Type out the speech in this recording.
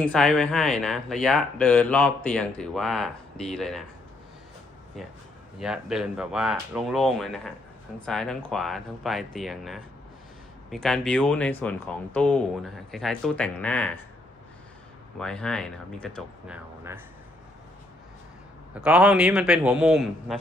Size ไว้ให้นะ ระยะเดินรอบเตียงถือว่าดีเลยนะ เนี่ยระยะเดินแบบว่าโล่งๆเลยนะฮะ ทั้งซ้ายทั้งขวาทั้งปลายเตียงนะ มีการบิ้วในส่วนของตู้นะฮะคล้ายๆตู้แต่งหน้า ไว้ให้นะครับ มีกระจกเงานะ แล้วก็ห้องนี้มันเป็นหัวมุมนะ